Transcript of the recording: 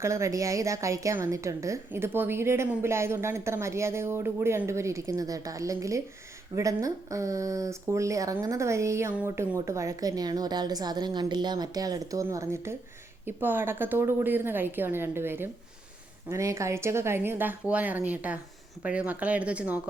മക്കൾ റെഡിയായി ഇതാ കഴിക്കാൻ വന്നിട്ടുണ്ട്. ഇതിപ്പോൾ വീഡിയോയുടെ മുമ്പിലായതുകൊണ്ടാണ് ഇത്ര മര്യാദയോടുകൂടി രണ്ടുപേരും ഇരിക്കുന്നത് കേട്ടോ. അല്ലെങ്കിൽ ഇവിടെ നിന്ന് സ്കൂളിൽ ഇറങ്ങുന്നത് വരെയും അങ്ങോട്ടും ഇങ്ങോട്ടും വഴക്ക് തന്നെയാണ്. ഒരാളുടെ സാധനം കണ്ടില്ല, മറ്റേ ആളെടുത്തു എന്ന് പറഞ്ഞിട്ട് ഇപ്പോൾ അടക്കത്തോടു കൂടി ഇരുന്ന് കഴിക്കുകയാണ് രണ്ടുപേരും. അങ്ങനെ കഴിച്ചൊക്കെ കഴിഞ്ഞ് ഇതാ പോകാൻ ഇറങ്ങി കേട്ടാ. അപ്പോൾ മക്കളെ എടുത്ത് വെച്ച് നോക്കാം.